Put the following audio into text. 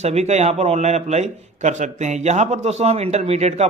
सभी का यहाँ पर ऑनलाइन अप्लाई कर सकते हैं। यहाँ पर दोस्तों हम इंटरमीडिएट का।